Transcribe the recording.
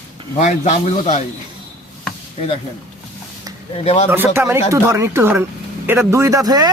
ভাই যা বলবো তাই। এই দেখেন, এটা আবার দর্শক থামেন, একটু ধরেন, একটু ধরেন। এটা দুই দাঁত হয়ে।